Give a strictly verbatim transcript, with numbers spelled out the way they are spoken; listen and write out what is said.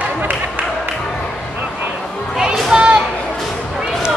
There you go.